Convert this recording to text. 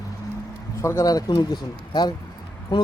সরকার আর কোনো কিছু না, আর কোনো।